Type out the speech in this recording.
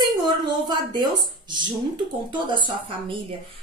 Senhor louva a Deus junto com toda a sua família.